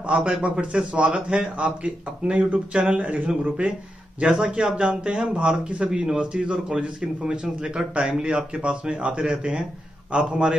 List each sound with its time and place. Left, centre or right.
0.1 s a man's voice: right